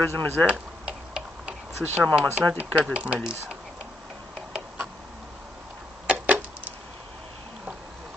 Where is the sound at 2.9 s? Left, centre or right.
Right.